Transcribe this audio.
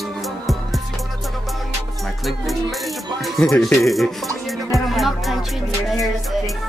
My clickbait. I'm not punching the.